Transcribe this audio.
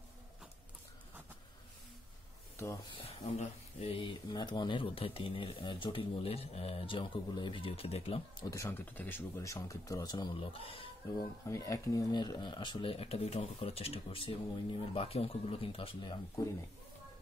তো আমরা এই ম্যাথ ওয়ানের অধ্যায় 3-এর জটিল মূলের যে অঙ্কগুলো এই ভিডিওতে দেখলাম, অতি সংক্ষিপ্ত থেকে শুরু করে সংক্ষিপ্ত রচনামূলক, এবং আমি এক নিয়মের আসলে একটা দুইটা অঙ্ক করার চেষ্টা করছি এবং ওই নিয়মের বাকি অঙ্কগুলো কিন্তু আসলে আমি করি নাই।